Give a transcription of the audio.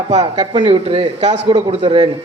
அப்பா கட் பண்ணி விட்டுரு, காசு கூட கொடுத்துட்றேன்னு.